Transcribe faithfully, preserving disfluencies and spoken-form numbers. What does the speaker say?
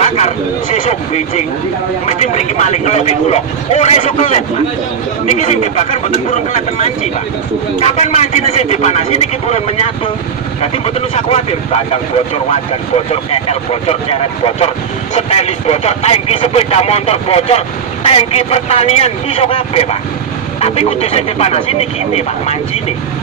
Bakar sesuk benjing mesti mriki maling ngeloke kula. Ora iso kelet, Pak. Niki sing dibakar mboten purun kelet ten manci, Pak. Kapan mancine sing dipanasi niki purun menyatu. Dadi mboten usah kuwatir, bandang bocor, wajan bocor, ketel bocor, ceret bocor, stainless bocor, tangki sepeda motor bocor, tangki pertanian iso kabeh, Pak. Tapi kudu sing dipanasi niki, Pak, mancine.